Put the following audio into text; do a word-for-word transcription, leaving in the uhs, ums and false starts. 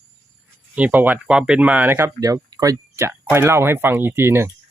มีประวัติความเป็นมานะครับ เดี๋ยวก็จะค่อยเล่าให้ฟังอีกทีหนึ่ง